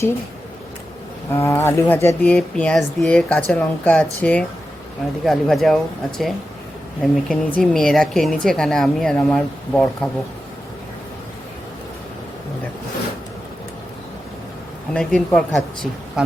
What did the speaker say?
আলু ভাজা দিয়ে, পেঁয়াজ দিয়ে, কাঁচা লঙ্কা আছে, এদিকে আলু ভাজাও আছে, মেখে নিয়েছি। মেয়েরা খেয়ে নিয়েছে, এখানে আমি আর আমার বর খাবো। দেখো, অনেকদিন পর খাচ্ছি।